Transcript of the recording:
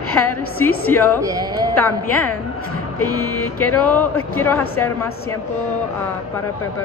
Ejercicio también. Y quiero hacer más tiempo para